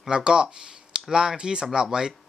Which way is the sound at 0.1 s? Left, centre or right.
Right.